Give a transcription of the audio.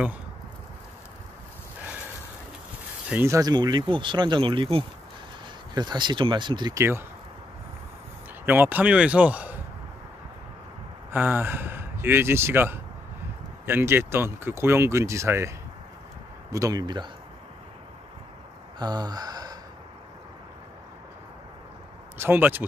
자, 인사 좀 올리고 술 한잔 올리고 그래서 다시 좀 말씀드릴게요. 영화 파묘에서 유해진 씨가 연기했던 그 고영근 지사의 무덤입니다. 성훈받지.